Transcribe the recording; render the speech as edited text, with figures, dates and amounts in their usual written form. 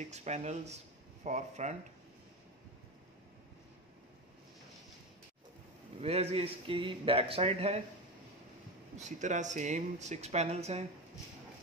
6 panels for front. Whereas ये इसकी back side है, उसी तरह सेम 6 पैनल्स हैं।